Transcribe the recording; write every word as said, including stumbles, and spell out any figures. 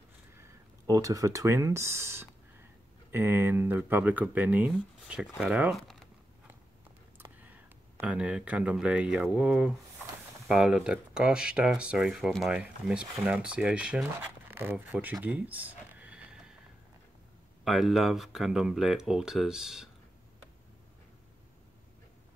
Altar for Twins in the Republic of Benin. Check that out. And uh, Candomblé Yawo, Paulo da Costa. Sorry for my mispronunciation of Portuguese. I love Candomblé altars.